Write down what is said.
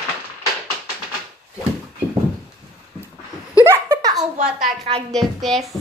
On voit ta craque de fesses.